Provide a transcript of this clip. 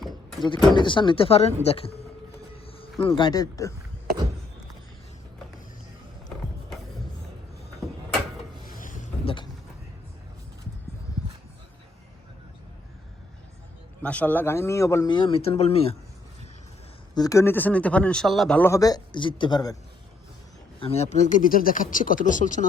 যদি কেউ নিতে চান নিতে পারেন। দেখেন গাড়িটা দেখেন মাশাআল্লাহ, গাড়ি মিয়া বল মিয়া, মিতুন বল মিয়া। যদি কেউ নিতে চান নিতে পারেন, ইনশাল্লাহ ভালো হবে, জিততে পারবেন। আমি আপনাদেরকে ভিতরে দেখাচ্ছি কতটুকু চলছে না।